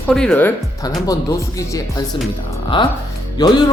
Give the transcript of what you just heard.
허리를 단 한 번도 숙이지 않습니다. 여유로운.